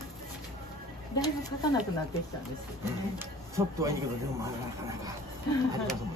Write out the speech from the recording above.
だいぶ書かなくなってきたんですけどね。ちょっとはいいけど、でもまだなかなかありますもん。